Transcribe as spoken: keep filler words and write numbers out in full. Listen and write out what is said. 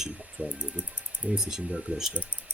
Kutu alıyorduk. Neyse, şimdi arkadaşlar.